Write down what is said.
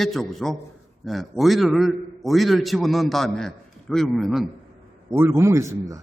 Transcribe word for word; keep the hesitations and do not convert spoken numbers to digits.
그죠? 예, 오일을, 오일을 집어넣은 다음에 여기 보면은 오일 구멍이 있습니다.